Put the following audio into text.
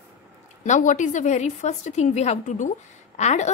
Now what is the very first thing we have to do? Add a